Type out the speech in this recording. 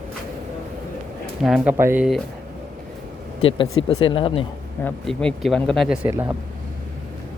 งานก็ไป 70-80%แล้วครับนี่นะครับ อีกไม่กี่วันก็น่าจะเสร็จแล้วครับ